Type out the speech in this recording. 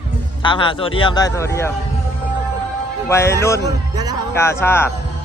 ถามหาโซเดียมได้โซเดียม วัยรุ่น กาชาติ